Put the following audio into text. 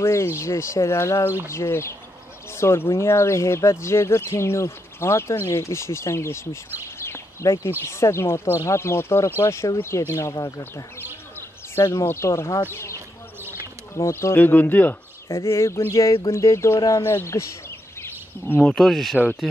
Wê ji şelala wî ji sorbûniya wê hêbet jê girt hîn nû hatin ê îş îşten geçmiş bû. Belkî 100 motor hat, motorek wa şewitiye di nava girde. 100 motor hat, motor. Ê gundiya? Erê ê gundiya, ê gundê dora me giş. Motor jî şewitî.